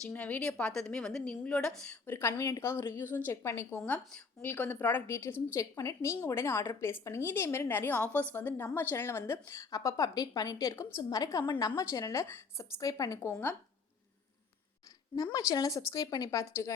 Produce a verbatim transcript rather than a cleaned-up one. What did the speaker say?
Video பார்த்ததுமே வந்து உங்களோட ஒரு கன்வீனியன்ட்டுக்காக ரிவ்யூஸும் செக் பண்ணிக்கோங்க. உங்களுக்கு வந்து ப்ராடக்ட் டீட்டெயில்ஸும் செக் பண்ணிவிட்டு நீங்கள் உடனே ஆர்டர் ப்ளேஸ் பண்ணுங்கள். இதேமாரி நிறைய ஆஃபர்ஸ் வந்து நம்ம சேனலில் வந்து அப்பப்போ அப்டேட் பண்ணிகிட்டே இருக்கும். ஸோ மறக்காமல் நம்ம சேனலை சப்ஸ்கிரைப் பண்ணிக்கோங்க. நம்ம சேனலை சப்ஸ்கிரைப் பண்ணி பார்த்துட்டு.